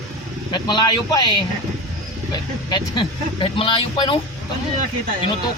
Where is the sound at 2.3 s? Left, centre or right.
Centre.